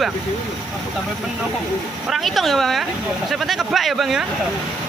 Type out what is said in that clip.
Bang? Sampai penuh. Orang hitung ya, Bang, ya. Yang penting kebak ya, Bang, ya.